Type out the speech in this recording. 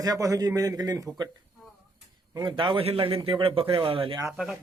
वर्षापासून जी मेहनत केली ना फुकट, मग 10 वर्ष लागले आणि तेवढ्या बकऱ्या झाले. आता का?